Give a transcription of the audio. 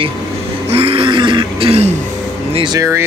In these areas.